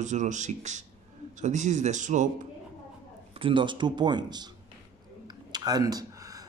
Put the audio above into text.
006. So this is the slope between those 2 points. And